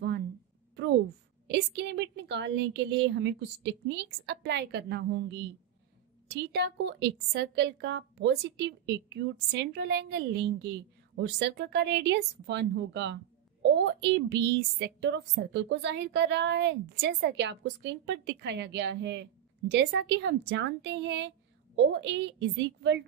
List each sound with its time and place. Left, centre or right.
1.5 s speech: right
6.5 s speech: right